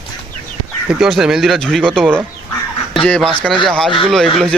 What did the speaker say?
দেখতে পাচ্ছেন মেল দুইটা ঝুড়ি কত বড়। যে মাঝখানে যে হাঁসগুলো, এগুলো হচ্ছে।